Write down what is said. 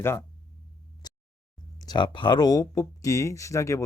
자, 바로 뽑기 시작해.